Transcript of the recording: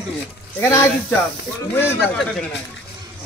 এখানে আয় চুপচাপ।